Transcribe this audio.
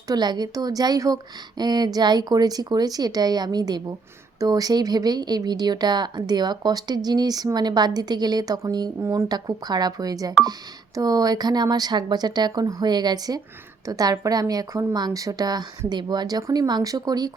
লাগে। তো যাই হোক, যাই করেছি করেছি, এটাই আমি দেবো। তো সেই ভেবেই এই ভিডিওটা দেওয়া। কষ্টের জিনিস মানে বাদ দিতে গেলে তখনই মনটা খুব খারাপ হয়ে যায়। তো এখানে আমার শাক বাছাটা এখন হয়ে গেছে। তো তারপরে আমি এখন মাংসটা দেবো। আর যখনই মাংস করি।